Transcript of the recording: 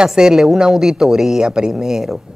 Hacerle una auditoría primero.